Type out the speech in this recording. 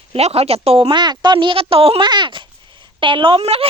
แล้วเขาจะโตมาก ต้นนี้ก็โตมาก แต่ล้มแล้ว